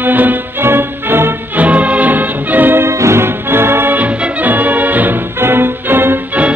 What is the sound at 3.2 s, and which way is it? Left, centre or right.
Music, right.